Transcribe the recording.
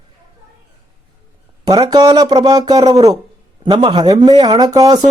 ಪರಕಾಲ ಪ್ರಭಾಕರ್ ಅವರು ನಮ್ಮ ಹೆಮ್ಮೆಯ ಹಣಕಾಸು.